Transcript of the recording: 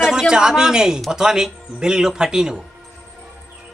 কোনো চাপই নেই। প্রথমে আমি বেলুনগুলো ফাটিয়ে নেবো।